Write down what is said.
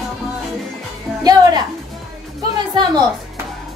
Y ahora, comenzamos.